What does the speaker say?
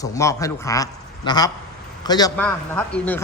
ส่งมอบให้ลูกค้านะครับขยับมานะครับอีกหนึ่ง